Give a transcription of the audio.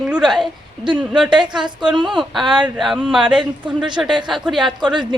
বেঙ্গালুরায় দুটায় কাজ করমু আর মারে 1500 টাকা করে হাত খরচ।